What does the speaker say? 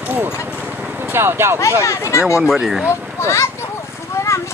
เจ้า เจ้า ยังวนเบิดอีก